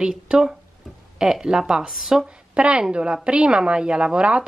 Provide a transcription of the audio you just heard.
Dritto e la passo, prendo la prima maglia lavorata.